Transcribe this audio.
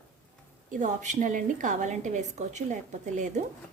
ఇది ఆప్షనల్ అండి, కావాలంటే వేసుకోవచ్చు, లేకపోతే లేదు.